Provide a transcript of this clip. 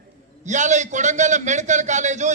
ఇవాళ ఈ Kodangal medical college.